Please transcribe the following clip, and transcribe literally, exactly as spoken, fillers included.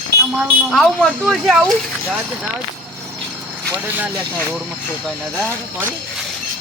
અમારું નામ. આવું મળતું હશે આવું? જા દે, જા દે. પડે ના લેતા, રોડમાં ઠોકાય ના જાય પડી.